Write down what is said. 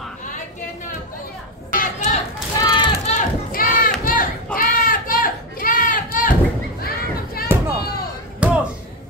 Ay, qué naco. ¡Chacos! ¡Chacos! ¡Chacos! ¡Chacos! ¡Chacos! ¡Vamos, Chacos! 1, 2.